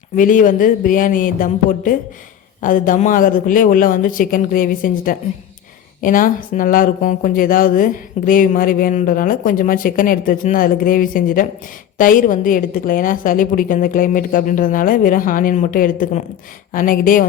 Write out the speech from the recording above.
வெளியே வந்து பிரியாணி தம் போட்டு அது தம் ஆகிறதுக்குள்ளே உள்ளே வந்து சிக்கன் கிரேவி செஞ்சுட்டேன். ஏன்னா நல்லாயிருக்கும், கொஞ்சம் ஏதாவது கிரேவி மாதிரி வேணுன்றதுனால கொஞ்சமாக சிக்கன் எடுத்து வச்சுருந்தேன், அதில் கிரேவி செஞ்சுட்டேன். தயிர் வந்து எடுத்துக்கல, ஏன்னா சளி பிடிக்கும் அந்த கிளைமேட்டுக்கு அப்படின்றதுனால வெறும் ஆனியன் மட்டும் எடுத்துக்கணும். அன்றைக்கி டே.